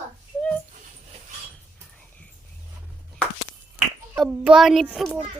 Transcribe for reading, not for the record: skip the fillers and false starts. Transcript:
అబ్బా, నిప్పు.